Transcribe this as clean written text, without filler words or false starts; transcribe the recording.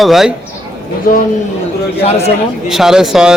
ভাই? ওজন 6.5 মণ। 6.5।